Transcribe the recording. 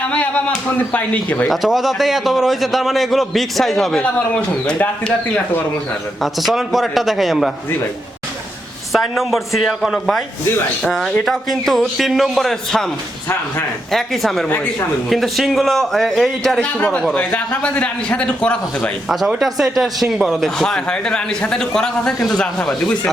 আমি আবার মাছ কোনদিন পাইনি কে ভাই। আচ্ছা, অদাতেই এত বড় হয়েছে, তার মানে এগুলো বিগ সাইজ হবে। মেলা বড় মশাই ভাই, দাঁতি দাঁতি এত বড় মশাই হবে। আচ্ছা, চলেন পরেরটা দেখাই আমরা। জি ভাই। 4 নম্বর সিরিয়াল কনক ভাই। জি ভাই। এটাও কিন্তু 3 নম্বরের সাম। সাম, হ্যাঁ। একই সামের মহিষ। একই সামের মহিষ। কিন্তু শিংগুলো এইটার একটু বড় বড়। জাফরাবাদী রানীর সাথে একটু করাত আছে ভাই। আচ্ছা, ওইটার চেয়ে এটার শিং বড় দেখতেছি। হয়, এটা রানীর সাথে একটু করাত আছে, কিন্তু জাফরাবাদী, বুঝছেন?